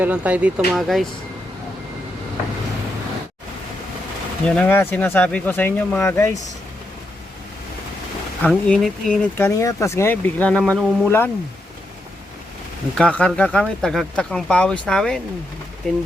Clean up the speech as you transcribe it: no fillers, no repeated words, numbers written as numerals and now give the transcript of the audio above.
Lang tayo dito, mga guys. Yan na nga sinasabi ko sa inyo, mga guys. Ang init-init kanina, tas ngayon bigla naman umulan. Nagkakarga kami, tagagtak ang pawis namin.